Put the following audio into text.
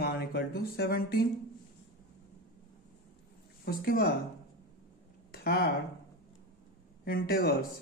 1 equal to 17। उसके बाद third integers.